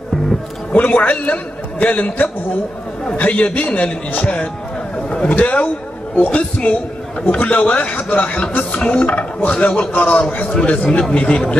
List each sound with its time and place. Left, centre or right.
0.7 s a man's voice: left
4.9 s a sound: centre
5.3 s a man's voice: left